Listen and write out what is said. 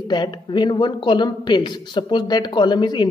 That when one column fails, suppose that column is